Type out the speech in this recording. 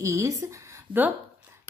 Is the